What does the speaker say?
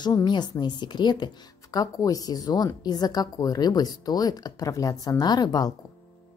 Местные секреты, в какой сезон и за какой рыбой стоит отправляться на рыбалку.